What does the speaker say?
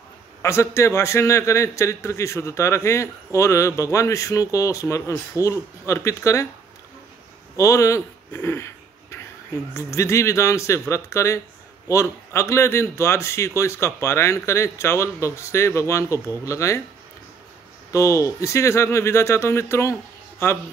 असत्य भाषण न करें, चरित्र की शुद्धता रखें और भगवान विष्णु को फूल अर्पित करें और विधि विधान से व्रत करें और अगले दिन द्वादशी को इसका पारायण करें, चावल से भगवान को भोग लगाएं। तो इसी के साथ मैं विदा चाहता हूँ मित्रों। आप।